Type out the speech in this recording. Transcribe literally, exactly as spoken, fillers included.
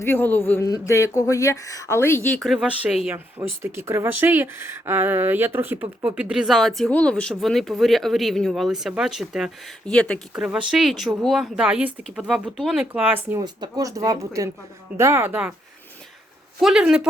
Дві голови деякого є, але є й кривошеї. Ось такі кривошеї. Е, Я трохи попідрізала ці голови, щоб вони повирівнювалися. Бачите, є такі кривошеї, чого? Да, є такі по два бутони класні, ось також два бутони. Да, да. Колір не.